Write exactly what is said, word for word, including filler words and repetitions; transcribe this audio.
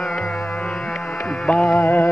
बा।